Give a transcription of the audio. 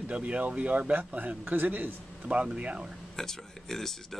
WLVR Bethlehem, because it is the bottom of the hour. That's right. This is